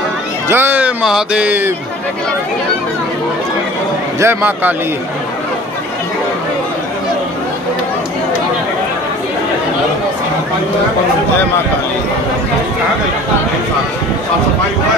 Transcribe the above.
जय महादेव, जय माँ काली। जय माँ काली।